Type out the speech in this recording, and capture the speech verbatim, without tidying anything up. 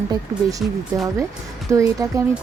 একটু বেশি দিতে হবে। তো এটাকে আমি।